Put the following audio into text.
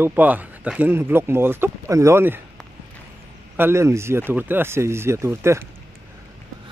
Pa takin vlog mawl tawp a ni dawn a ni. A len zia tur te, a sei zia tur te.